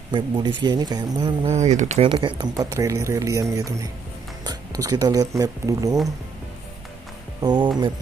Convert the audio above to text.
Map Bolivia ini kayak mana gitu, ternyata kayak tempat rally-rallyan gitu nih. Terus kita lihat map dulu. Oh, map.